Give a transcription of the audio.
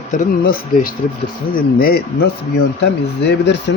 Nasıl değiştirebilirsiniz? Yani nasıl bir yöntem izleyebilirsiniz?